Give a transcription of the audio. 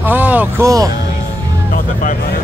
Oh, cool. About the 500.